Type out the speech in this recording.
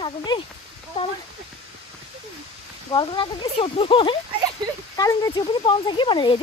खाएको कि, तर घरको गएको के सोध्नु है, कालिम्पोङ छेउ पनि पाउँछ कि भनेर हेरेँ।